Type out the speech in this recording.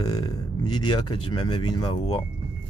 مليليا كتجمع ما بين ما هو.